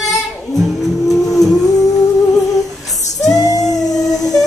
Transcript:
Stay.